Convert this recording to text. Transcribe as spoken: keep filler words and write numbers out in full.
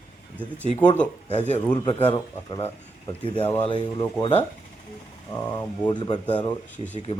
ఇది చేయకూడదు. As a rule ప్రకారం అక్కడ ప్రతి దేవాలయంలో కూడా బోర్డులు పెడతారు, సీసీ.